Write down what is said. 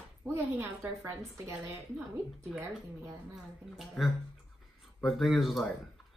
We can hang out with our friends together. No, we do everything together. Now I think about it. Yeah. But the thing is, like,